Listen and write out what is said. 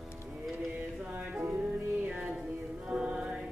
It is our duty and delight.